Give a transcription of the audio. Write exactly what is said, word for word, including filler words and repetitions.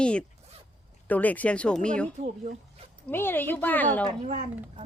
ตัวเลขเสียงโชคมีอยู่ มีถูกอยู่ มีอะไรอยู่บ้านเรา กันนี่ว่า